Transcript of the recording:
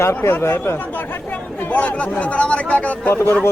কার পেঁয়াজ ভাই এটা? কত করে?